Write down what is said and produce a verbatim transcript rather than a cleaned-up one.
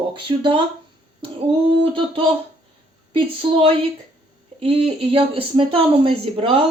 Сюди, у то-то під слоїк. І, і як сметану ми зібрали.